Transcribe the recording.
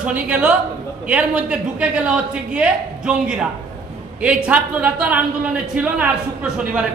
শনি গেল, এর মধ্যে ঢুকে গেল হচ্ছে গিয়ে জঙ্গিরা। এই ছাত্ররা তো আর আন্দোলনে ছিল না, আর শুক্র শনিবারে।